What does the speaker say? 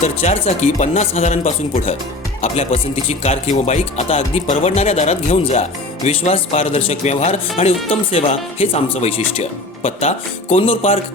तर चार चाकी 50,000पासून पुढं. आपल्या पसंतीची कार किंवा बाईक आता अगदी परवडणाऱ्या दरात घेऊन जा. विश्वास, पारदर्शक व्यवहार आणि उत्तम सेवा हेच आमचं वैशिष्ट्य. पत्ता: कोन्नूर पार्क.